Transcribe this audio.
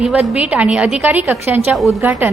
विधिवत बीट आणि अधिकारी कक्षांच्या उद्घाटन.